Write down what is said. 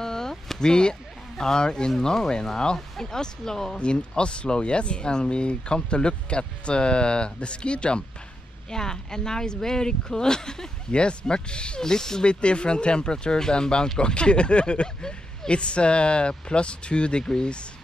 We are in Norway now. In Oslo. In Oslo, yes, and we come to look at the ski jump. Yeah, and now it's very cool. Yes, much little bit different temperature than Bangkok. It's +2 degrees.